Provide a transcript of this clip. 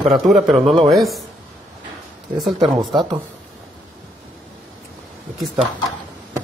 Temperatura, pero no lo es. Es el termostato. Aquí está.